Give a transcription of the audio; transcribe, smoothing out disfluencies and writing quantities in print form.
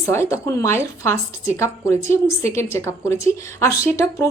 হয় তখন মায়ের first check up করেছি এবং second check up করেছি, আর সেটা।